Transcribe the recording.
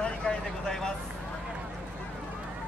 大会でございます。